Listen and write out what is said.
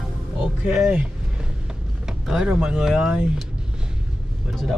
Ok, tới rồi mọi người ơi. Mình sẽ đậu.